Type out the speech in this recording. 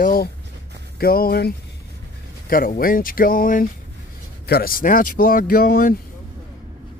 Going, got a winch going, got a snatch block going.